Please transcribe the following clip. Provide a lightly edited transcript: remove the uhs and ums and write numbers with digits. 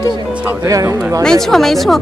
没错没错。